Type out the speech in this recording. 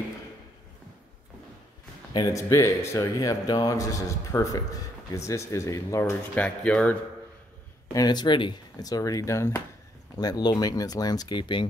And it's big, so you have dogs, this is perfect because this is a large backyard and it's ready. It's already done. Low maintenance landscaping.